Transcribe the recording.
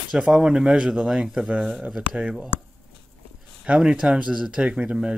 So if I wanted to measure the length of a table, how many times does it take me to